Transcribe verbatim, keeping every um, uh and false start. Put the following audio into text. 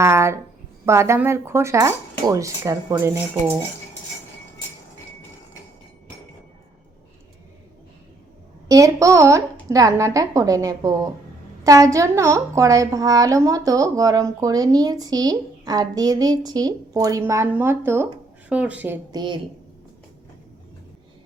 আর বাদামের খোসা পরিষ্কার করে নেব। এরপর রান্নাটা করে নেব। তার জন্য কড়াই ভালো মতো গরম করে নিয়েছি আর দিয়ে দিচ্ছি পরিমাণ মতো সর্ষের তেল।